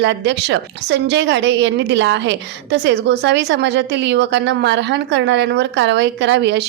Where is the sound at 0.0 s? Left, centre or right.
Right.